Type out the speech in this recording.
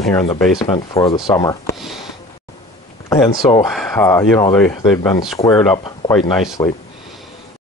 Here in the basement for the summer. And so, you know, they've been squared up quite nicely.